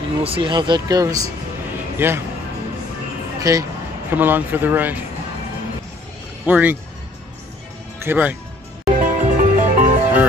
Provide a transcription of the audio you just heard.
And we'll see how that goes. Yeah. Okay, come along for the ride. Morning. Okay, bye. All